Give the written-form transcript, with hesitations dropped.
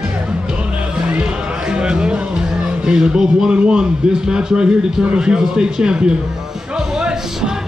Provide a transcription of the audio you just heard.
Okay, they're both 1-1. This match right here determines who's the state champion. Go, boys!